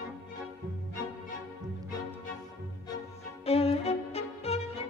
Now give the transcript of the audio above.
(no speech)